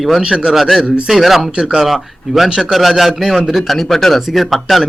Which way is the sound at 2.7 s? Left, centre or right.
Centre.